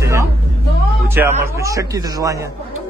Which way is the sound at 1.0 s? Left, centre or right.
Centre.